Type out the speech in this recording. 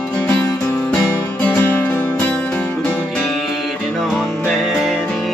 Who did on many.